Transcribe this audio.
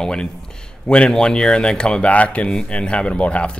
Winning 1 year and then coming back and having about half the